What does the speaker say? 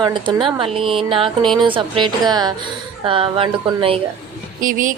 వండుతున్నా, మళ్ళీ నాకు నేను సపరేట్గా వండుకున్నా. ఇక ఈ వీక్.